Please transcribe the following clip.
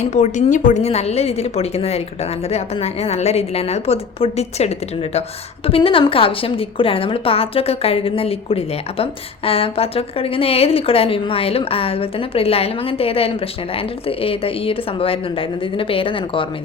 പൊടിഞ്ഞ് പൊടിഞ്ഞ് നല്ല രീതിയിൽ പൊടിക്കുന്നതായിരിക്കും കേട്ടോ നല്ലത്. അപ്പം ഞാൻ നല്ല രീതിയിൽ തന്നെ അത് പൊടിച്ചെടുത്തിട്ടുണ്ട് കേട്ടോ. അപ്പോൾ പിന്നെ നമുക്ക് ആവശ്യം ലിക്വിഡാണ്. നമ്മൾ പാത്രമൊക്കെ കഴുകുന്ന ലിക്വിഡില്ലേ, അപ്പം പാത്രമൊക്കെ കഴുകുന്ന ഏത് ലിക്വിഡായാലും വിമ്മായാലും അതുപോലെ തന്നെ പ്രില്ലായാലും അങ്ങനത്തെ ഏതായാലും പ്രശ്നമില്ല. എന്റെ അടുത്ത് ഈ ഒരു സംഭവമായിരുന്നു ഉണ്ടായിരുന്നത്. ഇതിന്റെ പേരൊന്നും എനിക്ക് ഓർമ്മയില്ല.